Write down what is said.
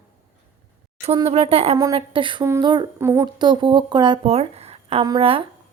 সন্ধ্যাবেলাটা এমন একটা সুন্দর মুহূর্ত উপভোগ করার পর আমরা।